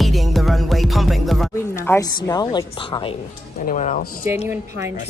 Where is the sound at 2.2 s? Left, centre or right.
Centre.